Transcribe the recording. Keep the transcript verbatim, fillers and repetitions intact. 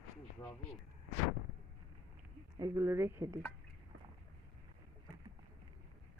এগুলো রেখে দিই।